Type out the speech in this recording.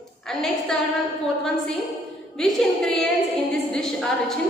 And next third one, fourth one, see which ingredients in this dish are rich in